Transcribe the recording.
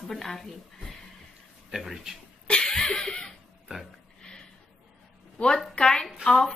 Husband are you? Average. Tak. What kind of